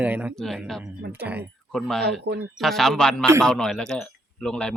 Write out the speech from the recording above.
นื่อยเนาะ เหนื่อยครับ มันต้อง ใช่ คนมา เอาคน ถ้า3 วันมาเบาหน่อยแล้วก็ลงลาย